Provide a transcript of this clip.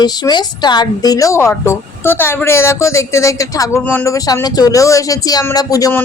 শেষমেশ স্টার্ট দিল অটো। তো তারপরে দেখো দেখতে দেখতে ঠাকুর মণ্ডপের সামনে চলেও এসেছি আমরা পুজো।